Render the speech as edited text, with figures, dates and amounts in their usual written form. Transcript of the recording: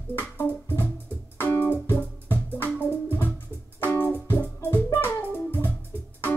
(no speech)